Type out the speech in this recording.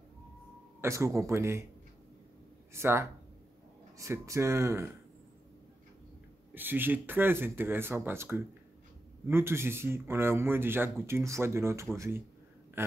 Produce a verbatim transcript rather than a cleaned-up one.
Est-ce que vous comprenez? Ça, c'est un sujet très intéressant parce que nous tous ici, on a au moins déjà goûté une fois de notre vie.